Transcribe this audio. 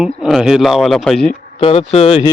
हे लावायला पाहिजे, तरच हे.